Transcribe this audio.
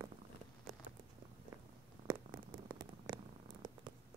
(no speech)